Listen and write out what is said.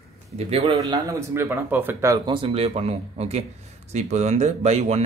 இது இப்படியே கூட விடலாம், இல்லை கொஞ்சம் சிம்பிளை பண்ணால் பர்ஃபெக்டாக இருக்கும். சிம்பிளே பண்ணுவோம். ஓகே, ஸோ இப்போ இது வந்து பை ஒன்.